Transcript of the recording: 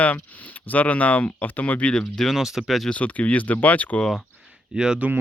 Зараз на автомобілі в 95% їздить батько. Я думаю,